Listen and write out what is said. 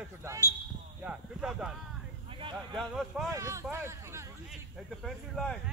Donnie. Yeah, good job, Donnie. Yeah, no, it's fine. It's fine. Hey, defensive line.